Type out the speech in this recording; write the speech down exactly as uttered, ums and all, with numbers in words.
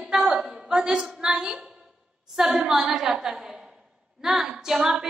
एकता होती है वह देश उतना ही सभ्य माना जाता है ना। जहाँ पे।